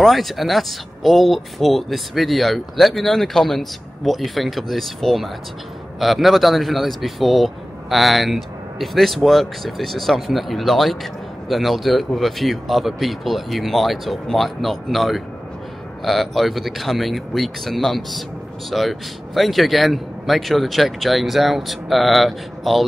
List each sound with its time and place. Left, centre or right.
0.0 s speech: centre